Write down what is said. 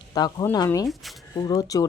তখন আমি পুরো।